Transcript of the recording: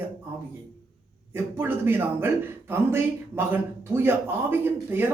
ஆவியை எப்பொழுதுமே நாங்கள் தந்தை, மகன், தூய ஆவியின் பெயர்.